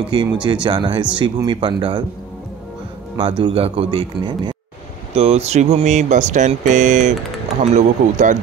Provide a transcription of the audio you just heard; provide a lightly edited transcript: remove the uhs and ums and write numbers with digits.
क्योंकि मुझे जाना है श्रीभूमि पंडाल माँ दुर्गा को देखने। तो श्रीभूमि बस स्टैंड पे हम लोगों को उतार।